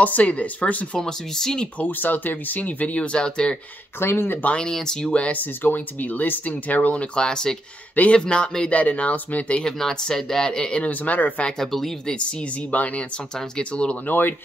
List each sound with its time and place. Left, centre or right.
0.0 s speech: left
1.0 s speech: centre
1.8 s speech: left; by 3.5 s centre
4.0 s speech: left
4.6 s speech: centre
5.1 s speech: left
5.4 s speech: left
7.2 s speech: centre
7.9 s speech: left
8.2 s speech: centre
9.7 s speech: centre; by 11.4 s left
11.4 s speech: centre
12.3 s speech: left
14.0 s speech: left